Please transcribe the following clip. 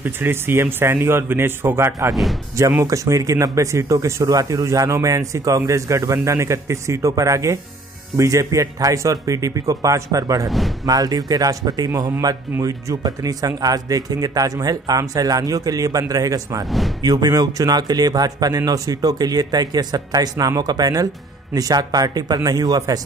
पिछड़ी सीएम सैनी और विनेश फोगाट आगे। जम्मू कश्मीर की 90 सीटों के शुरुआती रुझानों में एनसी कांग्रेस गठबंधन 31 सीटों पर आगे, बीजेपी 28 और पीडीपी को 5 पर बढ़त। मालदीव के राष्ट्रपति मोहम्मद मुइज्जू पत्नी संग आज देखेंगे ताजमहल, आम सैलानियों के लिए बंद रहेगा स्मारक। यूपी में उपचुनाव के लिए भाजपा ने 9 सीटों के लिए तय किया 27 नामों का पैनल, निषाद पार्टी पर नहीं हुआ फैसला।